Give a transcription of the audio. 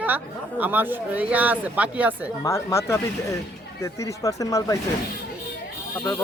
আমার ইয়া আছে, বাকি আছে। মাত্র আপনি 30% মাল পাইছেন আপনার।